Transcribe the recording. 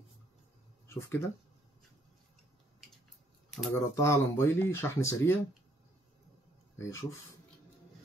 شوف كده، أنا جربتها على موبايلي شحن سريع اهي، شوف.